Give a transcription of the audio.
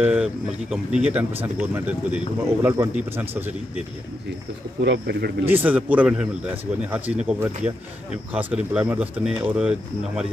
मतलब कि कंपनी की है, 10% गवर्नमेंट इनको दे रही है, ओवरऑल 20% सब्सिडी दे रही है। जी, तो उसको पूरा बेनिफिट मिलेगा? जी सर, पूरा बेनिफिट मिल रहा है, ऐसी बात नहीं, हर चीज़ ने कोऑपरेट किया, खासकर एम्प्लॉयमेंट दफ्तर ने और हमारी।